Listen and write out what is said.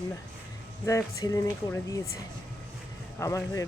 না। যাই হোক, ছেলে মেয়ে করে দিয়েছে আমার হয়ে।